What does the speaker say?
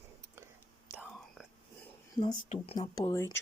Так, наступна поличка.